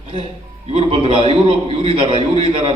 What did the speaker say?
ಅರೆ, ಇವ್ರು ಬಂದ್ರ, ಇವರು ಇದಾರ, ಇವರು ಇದಾರ.